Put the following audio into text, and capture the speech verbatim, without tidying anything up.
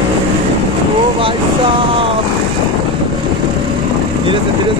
ओ भाई साहब, धीरे से धीरे से।